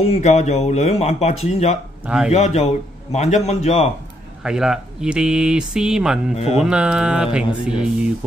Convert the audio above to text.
公價就28,100，而家就11,000蚊左右。係啦，呢啲斯文款啦，平時如